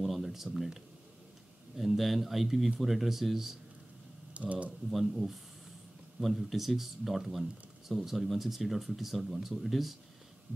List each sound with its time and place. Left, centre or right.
0.0 s a sound: centre
1.8 s speech: centre
4.3 s speech: right
4.9 s speech: centre